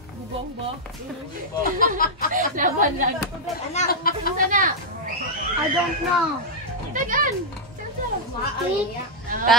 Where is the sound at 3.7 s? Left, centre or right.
Left.